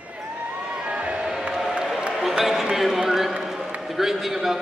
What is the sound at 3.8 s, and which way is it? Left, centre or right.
Speech, centre.